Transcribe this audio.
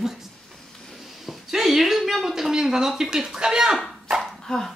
Celui-là, il est juste bien pour terminer dans un dentifrice. Très bien. Ah.